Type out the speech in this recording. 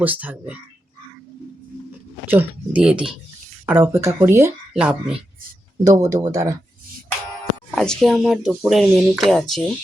বসে থাকবে। চল দিয়ে দিই, আর অপেক্ষা করিয়ে লাভ নেই। দেবো দেবো, দাঁড়া। আজকে আমার দুপুরের মেনুতে আছে।